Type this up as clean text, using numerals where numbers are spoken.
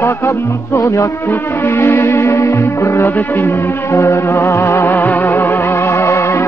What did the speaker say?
La canzone accussì breve e sincera.